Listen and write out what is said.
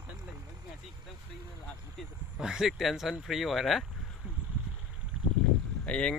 ꯂꯩꯕꯒꯤ ꯉꯁꯤ ꯈꯤꯇꯪ ꯐ꯭ꯔꯤꯗ ꯂꯥꯛꯄꯅꯦ꯫ ꯍꯧꯖꯤꯛ ꯇꯦꯟꯁꯟ ꯐ꯭ꯔꯤ ꯑꯣꯏꯔꯦ꯫ ꯍꯌꯦꯡ꯫